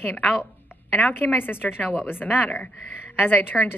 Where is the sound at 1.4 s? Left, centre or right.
Left.